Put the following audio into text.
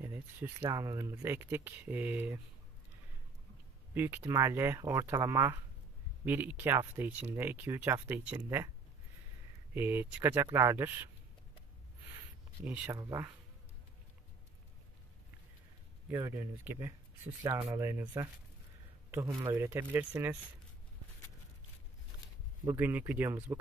Evet, süs lahanalarımızı ektik. Büyük ihtimalle ortalama 1-2 hafta içinde, 2-3 hafta içinde çıkacaklardır. İnşallah. Gördüğünüz gibi süs lahanalarınızı tohumla üretebilirsiniz. Bugünlük videomuz bu.